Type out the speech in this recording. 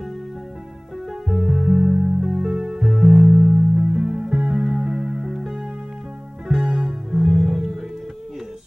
Sounds crazy. Yes.